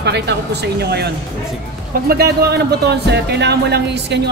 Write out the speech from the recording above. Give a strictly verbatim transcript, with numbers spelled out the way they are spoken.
Pakita ko po sa inyo ngayon. Sige. Pag magagawa ka ng buton, sir, kailangan mo lang i-scan yung